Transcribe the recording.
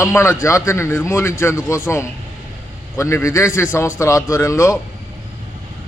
బ్రాహ్మణ జాతిని నిర్మూలించేందుకోసం కొన్ని విదేశీ సంస్థల ఆధ్వర్యంలో.